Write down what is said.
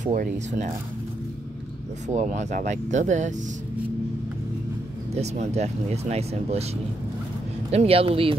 Four of these for now. The four ones I like the best. This one definitely is nice and bushy. Them yellow leaves.